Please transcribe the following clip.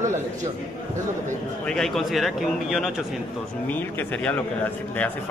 La elección, es lo que pedimos. Oiga, ¿y considera que 1.800.000, que sería lo que le hace